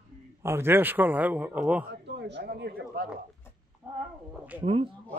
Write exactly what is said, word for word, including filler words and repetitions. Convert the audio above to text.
A gde je škola? Evo, ovo? Hm?